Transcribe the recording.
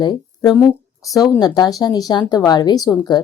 प्रमुख सौ नताशा निशांत वाळवे सोनकर.